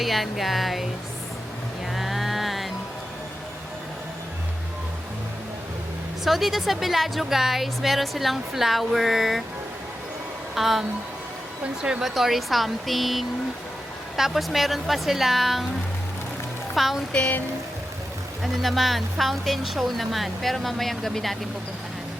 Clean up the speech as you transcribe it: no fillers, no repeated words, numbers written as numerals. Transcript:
Ayan, guys. Yan. So, dito sa Bellagio, guys, meron silang flower conservatory something. Tapos, meron pa silang fountain, ano naman, fountain show naman. Pero mamayang gabi natin pupuntahan.